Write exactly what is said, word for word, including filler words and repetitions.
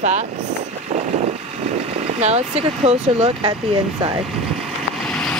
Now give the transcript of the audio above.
Facts. Now let's take a closer look at the inside.